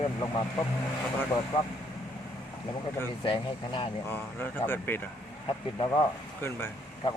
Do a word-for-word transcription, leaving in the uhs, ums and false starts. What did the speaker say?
ลื่อนลงมาปุ๊บเปิดปั๊บแล้วมันก็จะมีแสงให้ข้างหน้าเนี่ย อ๋อ แล้วถ้าเกิดปิดอ่ะ ถ้าปิดแล้วก็ ขึ้นไป ครับ.